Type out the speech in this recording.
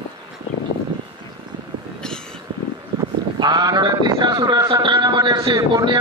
और तीसरा shooter 17 number Jersey Purnia.